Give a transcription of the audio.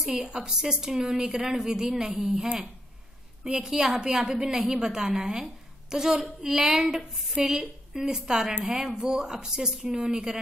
सी अपशिष्ट न्यूनीकरण विधि नहीं है? देखिए यहाँ पे भी नहीं बताना है। तो जो लैंड फिल निस्तारण है वो अपशिष्ट न्यूनीकरण।